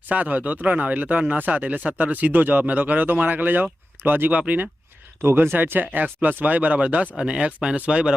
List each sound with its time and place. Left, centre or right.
0.1 s speech: right